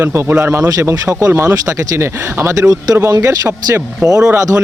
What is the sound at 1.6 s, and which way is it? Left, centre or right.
Speech, right.